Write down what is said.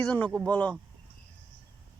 কি জন্য বলো?